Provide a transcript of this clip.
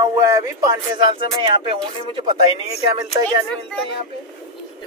हुआ है अभी 5-6 साल से मैं यहाँ पे हूँ नहीं, मुझे पता ही नहीं है क्या मिलता है क्या नहीं मिलता है यहाँ पे।